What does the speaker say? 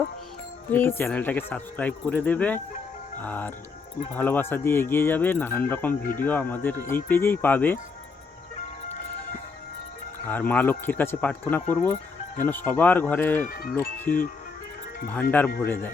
একটু চ্যানেলটাকে সাবস্ক্রাইব করে দেবে আর ভালোবাসা দিয়ে এগিয়ে যাবে। নানান রকম ভিডিও আমাদের এই পেজেই পাবে। আর মা লক্ষ্মীর কাছে প্রার্থনা করব যেন সবার ঘরে লক্ষ্মী ভাণ্ডার ভরে দেয়।